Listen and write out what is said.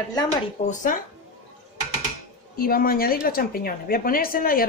La mariposa y vamos a añadir los champiñones. Voy a ponérsela y a